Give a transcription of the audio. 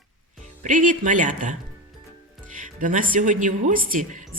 Привіт, малята! До нас сьогодні в гості.